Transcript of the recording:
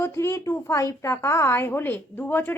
325 টাকা আয় হলে 2 বছর।